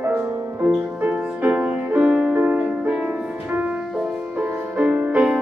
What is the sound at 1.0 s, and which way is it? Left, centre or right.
Music, centre.